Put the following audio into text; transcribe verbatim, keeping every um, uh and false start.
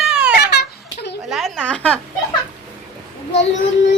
Wala na. Balloon.